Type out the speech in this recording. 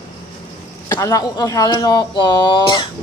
Anak urusane nopo?